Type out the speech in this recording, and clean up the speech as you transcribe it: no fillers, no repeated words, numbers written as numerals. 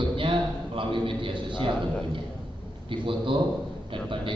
Berikutnya melalui media sosial tentunya, difoto dan.